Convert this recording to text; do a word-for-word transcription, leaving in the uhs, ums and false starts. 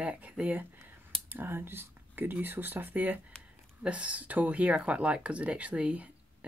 Back there, uh, just good useful stuff there. This tool here I quite like because it actually